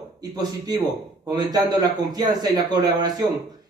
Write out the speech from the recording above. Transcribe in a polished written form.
y positivo, fomentando la confianza y la colaboración.